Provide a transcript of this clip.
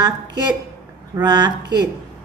Rakit, rakit.